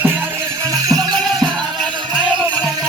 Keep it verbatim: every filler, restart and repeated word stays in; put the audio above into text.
తయారు చేసిన మట్టి బొమ్మలారా, మాయ బొమ్మలారా.